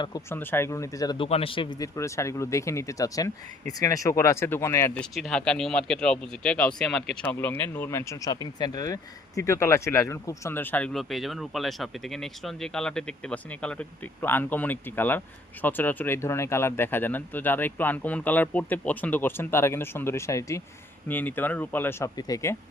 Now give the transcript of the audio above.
খুব সুন্দর শাড়িগুলো নিতে যারা দোকানে এসে ভিজিট করে শাড়িগুলো দেখে নিতে চাচ্ছেন, স্ক্রিনে শো করা আছে দোকানের অ্যাড্রেসটি। ঢাকা নিউ মার্কেটের অপোজিটে গাউসিয়া মার্কেট সংলগ্নে নূর ম্যানশন শপিং সেন্টারের তৃতীয় তলায় চলে আসবেন। খুব সুন্দর শাড়িগুলো পেয়ে যাবেন রূপালয় শপটি থেকে। নেক্সট ওয়ান যে কালারটি দেখতে পাচ্ছেন, এই কালারটা কিন্তু একটু আনকমন একটি কালার, সচরাচর এই ধরনের কালার দেখা যায় না। তো যারা একটু আনকমন কালার পরতে পছন্দ করছেন তারা কিন্তু সুন্দর এই শাড়িটি নিয়ে নিতে পারেন রূপালয় শপটি থেকে।